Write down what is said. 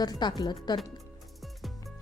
टाकलं तर.